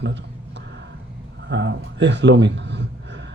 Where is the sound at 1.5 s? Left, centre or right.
Right.